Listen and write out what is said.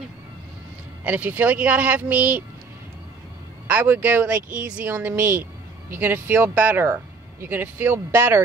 And if you feel like you got to have meat, I would go like easy on the meat. You're going to feel better. You're going to feel better.